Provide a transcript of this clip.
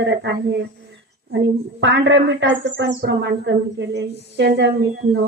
करत आहे आणि पांढऱ्या मिठाचं पण प्रमाण कमी केले, शेंद्या मीठ.